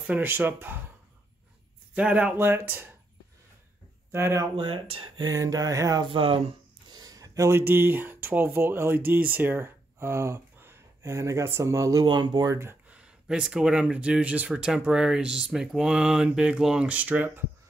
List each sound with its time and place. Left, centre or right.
0.2 s speech: right
2.0 s speech: centre
2.3 s speech: right
4.1 s speech: right
5.1 s a sound: right
6.9 s speech: right
12.0 s speech: right
12.9 s speech: centre
14.9 s speech: centre